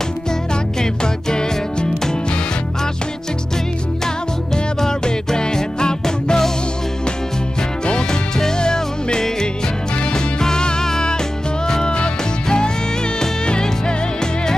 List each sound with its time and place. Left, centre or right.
1.0 s music: left
4.7 s music: left
7.8 s music: left